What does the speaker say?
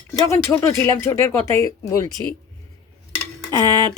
যখন ছোটো ছিলাম, ছোটোর কথাই বলছি।